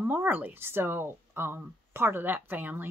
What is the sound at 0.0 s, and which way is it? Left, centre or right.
A woman's voice, right.